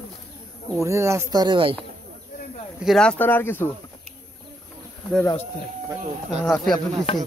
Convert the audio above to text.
ওরে রাস্তা রে ভাই, কি রাস্তা না আর কিছু? রাস্তা। আছে আপনার পিছে।